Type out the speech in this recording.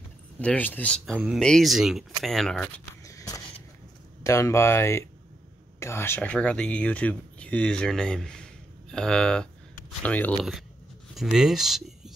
There's this amazing fan art done by, gosh, I forgot the YouTube username. Let me look. This